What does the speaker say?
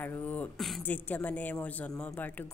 আৰু যেতিয়া মানে মোৰ জন্মবাৰটো।